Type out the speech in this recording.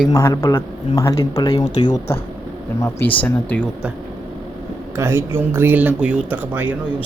Mahal din pala yung Toyota. Yung mga pisa ng Toyota. Kahit yung grill ng Toyota, kabayan, no, yung